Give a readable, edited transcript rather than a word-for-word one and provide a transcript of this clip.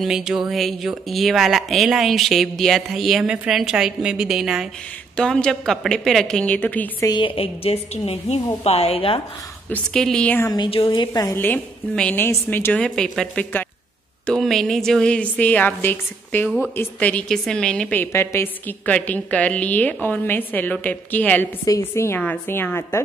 में जो है जो ये वाला ए लाइन शेप दिया था ये हमें फ्रंट साइड में भी देना है। तो हम जब कपड़े पे रखेंगे तो ठीक से ये एडजस्ट नहीं हो पाएगा। उसके लिए हमें जो है पहले मैंने इसमें जो है पेपर पे कट, तो मैंने जो है इसे आप देख सकते हो इस तरीके से मैंने पेपर पे इसकी कटिंग कर ली है और मैं सेलो टेप की हेल्प से इसे यहाँ से यहाँ तक।